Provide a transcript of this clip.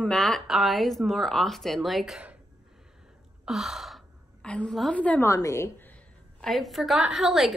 Matte eyes more often. Like, oh, I love them on me. I forgot how like